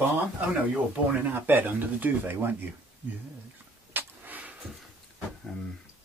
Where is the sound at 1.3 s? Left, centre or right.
Right.